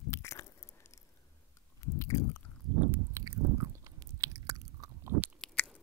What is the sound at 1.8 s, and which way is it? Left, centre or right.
Chewing, left.